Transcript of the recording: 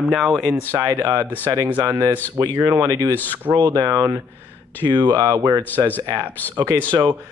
I'm now inside the settings on this. What you're going to want to do is scroll down to where it says apps. Okay, so